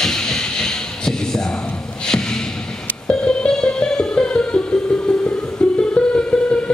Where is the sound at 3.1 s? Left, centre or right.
Centre.